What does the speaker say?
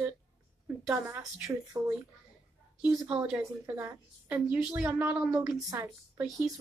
Dumbass, truthfully. He was apologizing for that. And usually I'm not on Logan's side, but he's